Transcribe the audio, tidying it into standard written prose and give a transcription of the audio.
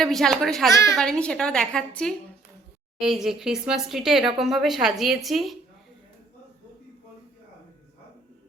বিশাল করে সাজাতে পারিনি, সেটাও দেখাচ্ছি। এই যে ক্রিসমাস ট্রিটা এরকমভাবে সাজিয়েছি।